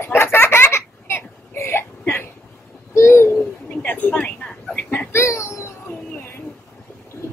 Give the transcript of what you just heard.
I think that's funny, huh? Boom.